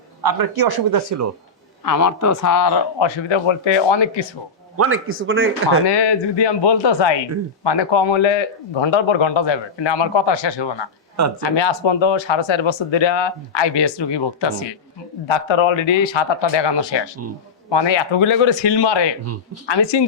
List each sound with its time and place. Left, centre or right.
0.2 s speech: right
1.8 s speech: left
3.2 s speech: left
4.8 s speech: right
5.8 s speech: left
15.3 s speech: left